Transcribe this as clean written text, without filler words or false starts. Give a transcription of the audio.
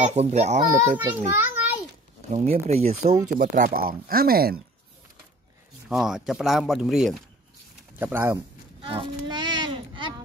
អរគុណព្រះអង្គនៅពេលព្រឹកនេះក្នុងនាមព្រះយេស៊ូវជាបុត្រាព្រះអង្គអាមែន។ ចាប់ផ្ដើមបទចម្រៀងចាប់ផ្ដើម អំណាន។